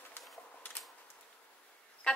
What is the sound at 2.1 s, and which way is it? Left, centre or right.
Music, left.